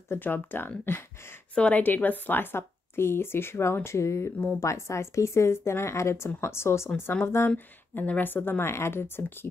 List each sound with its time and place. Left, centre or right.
0.1 s a woman's voice: left
1.5 s a woman's voice: centre; by 9.5 s left